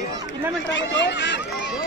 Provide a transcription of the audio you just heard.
किन्ने मिनट रह गए?